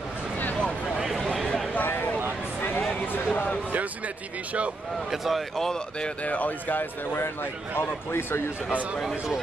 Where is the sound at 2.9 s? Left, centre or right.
Left.